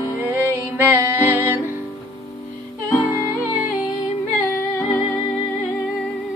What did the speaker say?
Amen. Amen.